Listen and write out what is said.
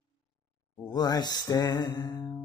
Will I stand?